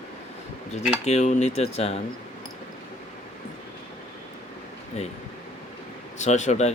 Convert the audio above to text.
যদি কেউ নিতে চান, এই 600 টাকা।